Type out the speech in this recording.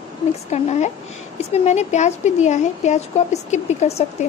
Mix करना है। इसमें मैंने प्याज भी दिया है, प्याज को आप स्किप भी कर सकते।